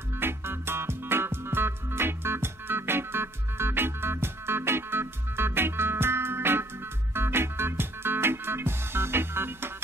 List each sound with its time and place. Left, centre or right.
0.2 s music: right